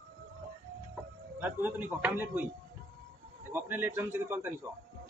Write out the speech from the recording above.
बात बुझत नहीं को काम लेट होई। देखो अपने लेट जम से चलता नहीं सो।